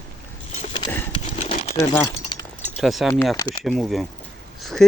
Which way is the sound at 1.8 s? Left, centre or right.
Centre.